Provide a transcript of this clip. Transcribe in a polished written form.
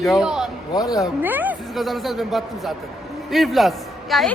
Ya var ya. Ne? Siz kazanırsanız ben battım zaten. İflas. Ya.